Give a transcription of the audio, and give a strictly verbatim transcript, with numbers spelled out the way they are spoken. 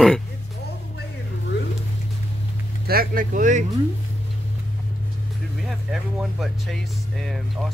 It's all the way in Ruth? Technically. Dude, we have everyone but Chase and Austin.